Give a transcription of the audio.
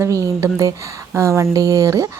വീണ്ടും വണ്ടി കയറി.